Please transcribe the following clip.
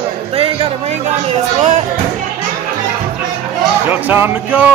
They ain't got a ring on it. It's what? Your time to go.